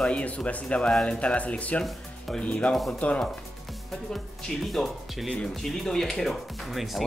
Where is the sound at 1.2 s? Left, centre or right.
Left.